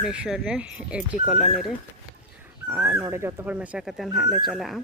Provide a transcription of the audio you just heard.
ᱵᱷᱩᱵᱽᱱᱮᱥᱚᱨ ᱨᱮ, AG colony ᱨᱮ᱾ ᱟᱨ ᱱᱚᱰᱮ ᱡᱚᱛᱚ ᱦᱚᱲ ᱢᱮᱥᱟ ᱠᱟᱛᱮ ᱱᱟᱦᱟᱜ ᱞᱮ ᱪᱟᱞᱟᱜᱼᱟ᱾